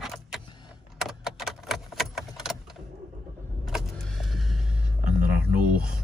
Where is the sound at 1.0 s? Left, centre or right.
Centre.